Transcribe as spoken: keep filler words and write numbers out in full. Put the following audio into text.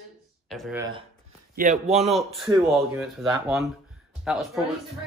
Everywhere. Yeah, one or two arguments with that one. That was probably.